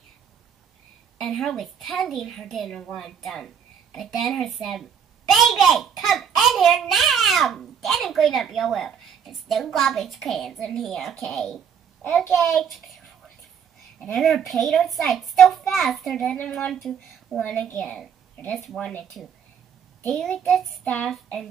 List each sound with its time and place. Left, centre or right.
1.2 s a child's voice: centre
14.1 s a child's voice: centre
18.8 s child singing: centre
20.1 s a child's voice: centre
20.8 s child singing: centre